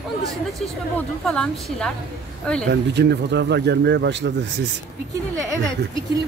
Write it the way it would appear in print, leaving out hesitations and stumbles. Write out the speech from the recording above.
Onun dışında Çeşme, Bodrum falan bir şeyler. Öyle. Ben bikini fotoğraflar gelmeye başladı siz. Bikinili, evet. Bikinili.